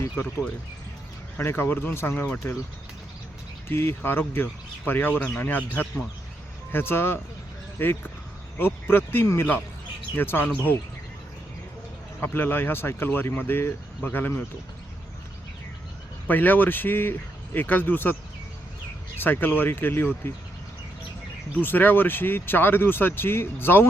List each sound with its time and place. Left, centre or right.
0.2 s speech: left
1.4 s speech: left
3.7 s speech: left
6.7 s speech: left
12.2 s speech: left
16.2 s speech: left
21.6 s speech: left